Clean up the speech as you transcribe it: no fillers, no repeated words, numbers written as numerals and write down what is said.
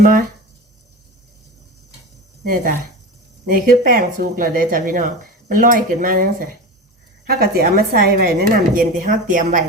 มา นี่จ้ะ นี่คือแป้งสุกแล้วเด้อจ้ะพี่น้อง มันลอยขึ้นมาจังซี่ เฮาก็สิเอามาใส่ไว้ในน้ำเย็นที่เฮาเตรียมไว้